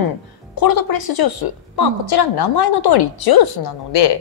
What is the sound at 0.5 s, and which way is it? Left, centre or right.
A woman's voice, left.